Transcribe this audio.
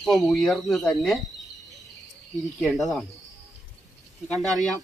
അല്പം ഉയർന്ന് തന്നെ ഇരിക്കേണ്ടതാണ്. കണ്ടറിയാം.